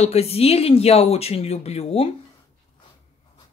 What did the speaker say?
Зелень я очень люблю.